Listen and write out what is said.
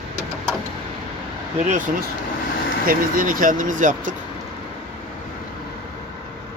Görüyorsunuz. Temizliğini kendimiz yaptık.